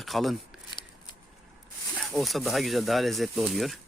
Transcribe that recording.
Kalın olsa daha güzel, daha lezzetli oluyor.